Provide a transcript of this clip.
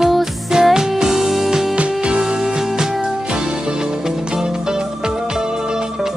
For sale.